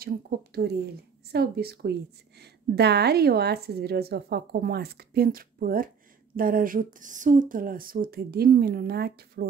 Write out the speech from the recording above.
Copturele sau biscuiți. Dar eu astăzi vreau să vă fac o mască pentru păr, dar ajut 100% din minunate flori.